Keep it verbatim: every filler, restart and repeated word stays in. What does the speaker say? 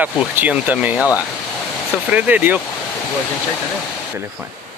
Tá curtindo também, olha lá. Seu Frederico. Boa gente aí também. Telefone.